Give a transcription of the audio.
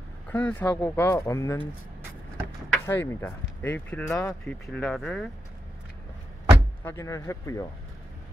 큰 사고가 없는 차입니다. A 필라, B 필라를 확인을 했고요.